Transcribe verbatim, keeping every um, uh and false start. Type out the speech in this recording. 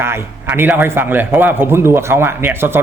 าย อันนี้เล่าให้ฟังเลย เพราะว่าผมเพิ่งดูกับเขาอะเนี่ยสดๆ